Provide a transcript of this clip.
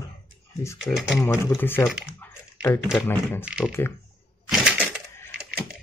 इसको एकदम मजबूती से आपको टाइट करना है फ्रेंड्स। ओके।